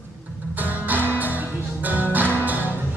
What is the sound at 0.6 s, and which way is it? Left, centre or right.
Music, right.